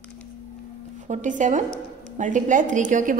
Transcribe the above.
47 multiply 3, क्योंकि।